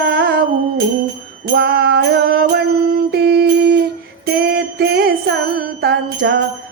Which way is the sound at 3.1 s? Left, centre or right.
Right.